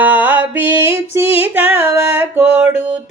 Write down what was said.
ಅಭೀಪ್ಸಿತವ ಕೊಡುತ್ತ.